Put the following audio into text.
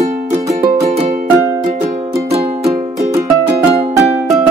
(no speech)